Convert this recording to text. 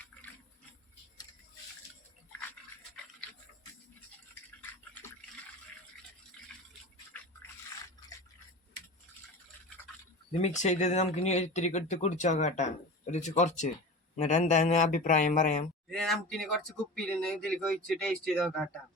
ഇത് മിക്സ് ചെയ്തത് നമുക്കിനി ഇത്തിരി എടുത്ത് കുടിച്ചു നോക്കാട്ടാ, ഒരു കുറച്ച്. എന്നിട്ട് എന്താന്ന് അഭിപ്രായം പറയാം. ഇത് നമുക്കിനി കുറച്ച് കുപ്പിയിൽ നിന്ന് ഇതിലേക്ക് ഒഴിച്ച് ടേസ്റ്റ് ചെയ്ത് നോക്കാട്ടാ.